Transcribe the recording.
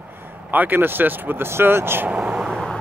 I can assist with the search.